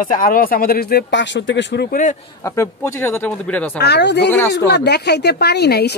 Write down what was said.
আরো আছে আমাদের কাছে 500 থেকে শুরু করে আপনার 25,000 টাকার মধ্যে বিড়াল আছে। আরো যে জিনিসগুলো দেখাইতে পারি নাই।